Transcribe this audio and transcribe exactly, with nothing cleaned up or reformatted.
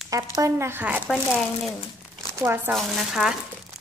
แอปเปิลนะคะ แอปเปิลแดงหนึ่งครัวซองนะคะ